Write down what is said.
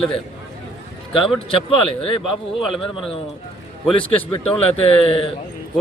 కాబట్టి చెప్పాలి, అరే బాబు వాళ్ళ మీద మనం పోలీస్ కేసు పెట్టాం, లేకపోతే.